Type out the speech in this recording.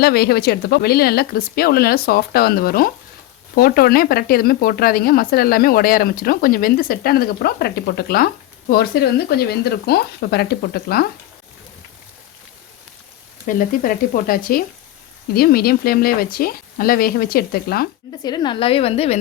நல்லா வேக வச்சு எடுத்துப்போம். வெளியில் நல்லா கிறிஸ்பியாக உள்ள நல்லா சாஃப்டாக வந்து வரும். போட்ட உடனே பிரட்டி எதுவுமே போட்டுறாதீங்க, மசாலா எல்லாமே உடைய ஆரம்பிச்சிடும். கொஞ்சம் வெந்து செட் ஆனதுக்கப்புறம் பிரட்டி போட்டுக்கலாம். இப்போ ஒரு சைடு வந்து கொஞ்சம் வெந்திருக்கும். இப்போ பிரட்டி போட்டுக்கலாம். இப்போ எல்லாத்தையும் பிரட்டி போட்டாச்சு. இதையும் மீடியம் ஃப்ளேம்லேயே வச்சு நல்லா வேக வச்சு எடுத்துக்கலாம். ரெண்டு சைடும் நல்லாவே வந்து.